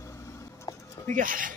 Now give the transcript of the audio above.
We got